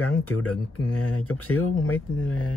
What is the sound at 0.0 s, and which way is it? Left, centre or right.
Speech, left.